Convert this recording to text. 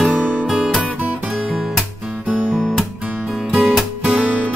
(no speech)